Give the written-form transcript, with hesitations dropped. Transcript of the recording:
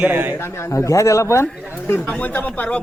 घ्या त्याला पण.